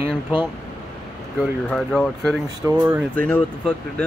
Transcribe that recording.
Hand pump. Go to your hydraulic fitting store, and if they know what the fuck they're doing.